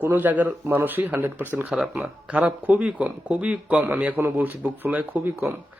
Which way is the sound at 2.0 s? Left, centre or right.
Centre.